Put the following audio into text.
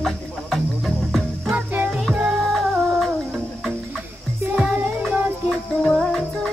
What there we go. See, I let God give the world to.